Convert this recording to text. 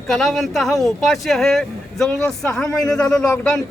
कलावंत हा उपाशी आहे. जवळजवळ 6 महिने झालं लॉकडाऊन.